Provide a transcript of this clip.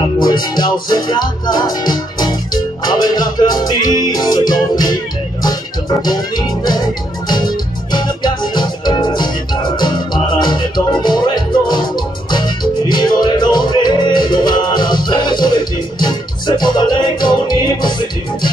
Ако е спрял земята, а ведрата ти са топли, гледам към луните и на пясъка парът е до морето и морето е до бара. Времето лети, все по-далеко ни го следи.